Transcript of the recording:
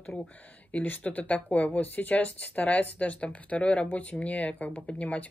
Или что-то такое. Вот сейчас старается даже там по второй работе мне как бы поднимать.